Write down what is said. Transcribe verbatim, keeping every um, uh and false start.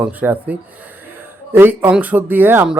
অংশে আছি। এই অংশ দিয়ে আমরা।